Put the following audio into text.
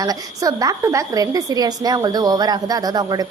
So back to back ரெண்டு சீரியல்ஸுமே அவங்களது over ஆகுது. அதாவது அவங்களுடைய